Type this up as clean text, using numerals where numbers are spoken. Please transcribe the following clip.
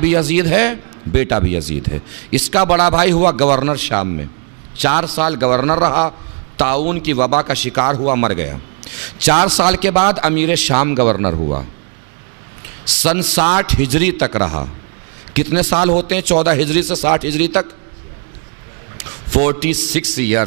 भी यजीद है, बेटा भी यजीद है। इसका बड़ा भाई हुआ गवर्नर शाम में, 4 साल गवर्नर रहा, ताउन की वबा का शिकार हुआ, मर गया। 4 साल के बाद अमीर शाम गवर्नर हुआ, सन 60 हिजरी तक रहा। कितने साल होते हैं 14 हिजरी से 60 हिजरी तक? 46 ईयर।